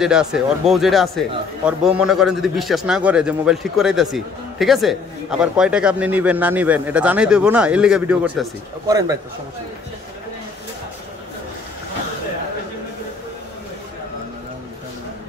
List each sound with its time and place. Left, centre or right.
0.0 s speech: centre